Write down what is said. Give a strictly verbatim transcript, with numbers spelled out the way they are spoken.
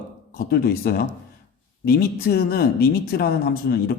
것들도 있어요. limit는 limit라는 함수는 이렇게.